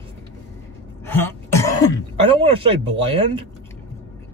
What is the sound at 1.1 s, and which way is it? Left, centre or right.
Throat clearing, centre.